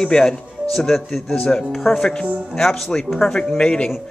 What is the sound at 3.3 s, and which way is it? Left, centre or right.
Speech, centre.